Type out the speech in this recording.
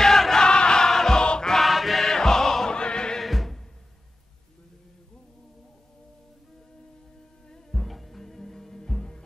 Los callejones.